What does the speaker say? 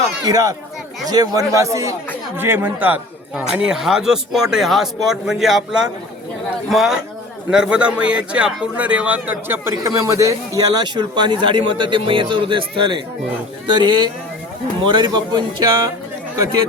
किरात जे वनवासी जे म्हणतात आणि हा जो स्पॉट आहे, हा स्पॉट म्हणजे आपला मा नर्मदा मैयाच्या अपूर्ण रेवा तटच्या परिक्रमेमध्ये याला शूलपाणी झाडी म्हणतात. ते मैयाचं हृदयस्थल आहे. तर हे मोरारी बापूंच्या कथेत.